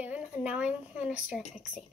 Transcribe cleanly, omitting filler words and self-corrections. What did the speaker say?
Now I'm going to start mixing.